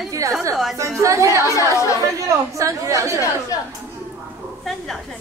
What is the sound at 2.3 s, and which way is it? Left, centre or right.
Speech, right.